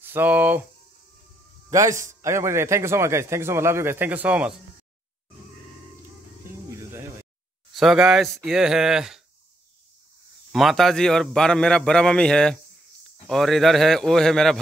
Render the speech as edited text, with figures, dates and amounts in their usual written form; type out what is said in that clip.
So guys, आगे बढ़ रहे। Thank you so much guys, thank you so much, love you guys, thank you so much. So guys, ये है माता जी और मेरा बड़ा मम्मी है, और इधर है वो है मेरा।